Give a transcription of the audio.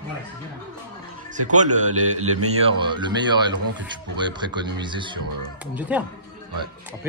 C'est quoi le meilleur aileron que tu pourrais préconiser sur Pomme de terre? Ouais.